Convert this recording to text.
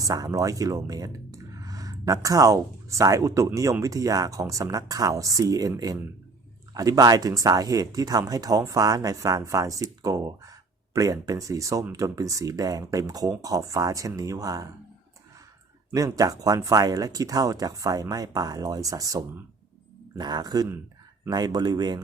300 กิโลเมตร นักข่าวสายอุตุนิยมวิทยาของสำนักข่าว CNN อธิบายถึงสาเหตุที่ทำให้ท้องฟ้าในซานฟรานซิสโก เปลี่ยนเป็นสีส้มจนเป็นสีแดงเต็มโค้งขอบฟ้าเช่นนี้ว่า เนื่องจากควันไฟและขี้เถ้าจากไฟไหม้ป่าลอยสะสม หนาขึ้นในบริเวณ